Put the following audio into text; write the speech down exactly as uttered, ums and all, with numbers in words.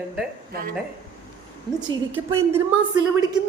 ഉണ്ട്. ദാണ്ടെ. ഒന്ന് ചിരിക്കപ്പ, എന്തിനു മസിൽ പിടിക്കുന്നു?